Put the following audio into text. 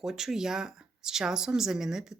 Хочу я з часом замінити.